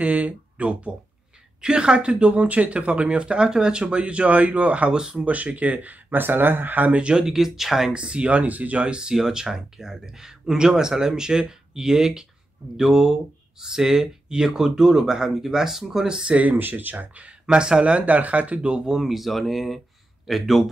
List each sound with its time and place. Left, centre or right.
0.0 s speech: right
4.9 s speech: centre
5.2 s speech: right
6.9 s speech: right
7.2 s speech: centre
7.9 s speech: right
8.8 s speech: right
16.3 s speech: right
16.5 s speech: right
16.9 s speech: right
18.9 s speech: centre